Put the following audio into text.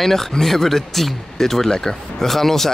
Weinig, nu hebben we er 10. Dit wordt lekker. We gaan onze